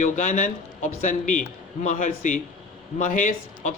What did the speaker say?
Yogananda, option B Maharshi Mahesh.